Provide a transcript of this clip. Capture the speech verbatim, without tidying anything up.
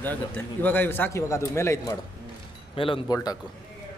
ಇದಾಗುತ್ತೆ. ಇವಾಗ ಇವ್ ಸಾಕು. ಇವಾಗ ಅದು ಮೇಲೆ ಇದು ಮಾಡು, ಮೇಲೆ ಒಂದು ಬೋಲ್ಟ್ ಹಾಕು.